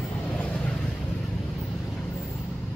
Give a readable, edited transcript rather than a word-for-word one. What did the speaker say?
(no speech)